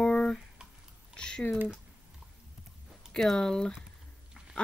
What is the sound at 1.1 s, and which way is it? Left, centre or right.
Typing, centre.